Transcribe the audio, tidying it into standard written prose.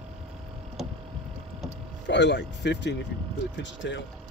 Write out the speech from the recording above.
Probably like 15 if you really pinch his tail.